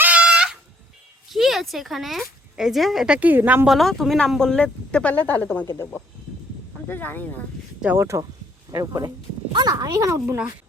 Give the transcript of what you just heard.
কি আছে এখানে? এই যে এটা কি নাম বলো, তুমি নাম বললে পারলে তাহলে তোমাকে দেবো। আমি তো জানি না। যা ওঠো এর উপরে। ও না, আমি এখানে উঠবো না।